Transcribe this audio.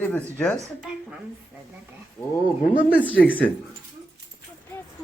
Ne besleyeceğiz? Köpek maması dedi. Oo, bununla mı besleyeceksin? Köpek.